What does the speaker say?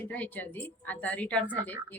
राहायचे आधी, आता रिटायर झाले.